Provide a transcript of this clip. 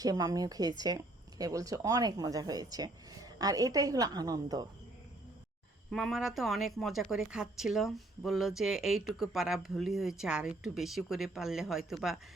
খেয়ে মামিও খেয়েছে, খেয়ে বলছে অনেক মজা হয়েছে। আর এটাই হলো আনন্দ। মামারা তো অনেক মজা করে খাচ্ছিল, বলল যে এইটুকু পারা ভুলই হয়েছে, আর একটু বেশি করে পারলে হয়তো বা।